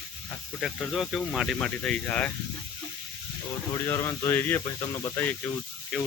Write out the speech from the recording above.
આખું ટ્રેક્ટર જો કેવું માટી માટી થઈ જાય. તો થોડી વારમાં ધોઈ રહીએ, પછી તમને બતાવીએ કેવું કેવું.